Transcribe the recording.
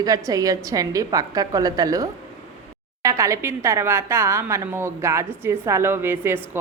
చేయొచ్చండి పక్క కొలతలు. ఇలా కలిపిన తర్వాత మనము గాజు సీసాలో వేసేసుకో.